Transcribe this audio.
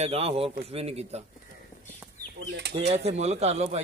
گاں، ہور کجھ وی نہیں کیتا۔ تے ایتھے مل کر لو بھائی۔